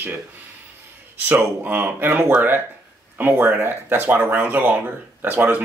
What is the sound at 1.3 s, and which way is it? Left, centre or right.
Speech, right.